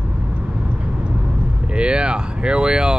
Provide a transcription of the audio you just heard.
Yeah, here we are.